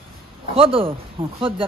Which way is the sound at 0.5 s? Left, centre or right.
Centre.